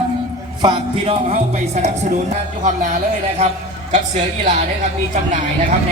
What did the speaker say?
ฝากพี่น้องเข้าไปสนับสนุนครับอยู่ความนาเลยนะครับ กับเสืออีหลานะครับมีจำหน่ายนะครับ